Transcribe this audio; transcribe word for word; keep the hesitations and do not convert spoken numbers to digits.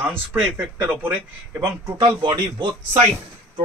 Spray এফেক্টের ওপরে এবং total বডির বোথ সাইড।